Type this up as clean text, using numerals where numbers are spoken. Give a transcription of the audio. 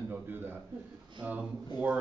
Don't do that. Or